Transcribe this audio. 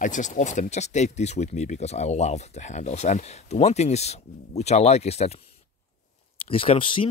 I just often just take this with me because I love the handles. And the one thing is, which I like, is that this kind of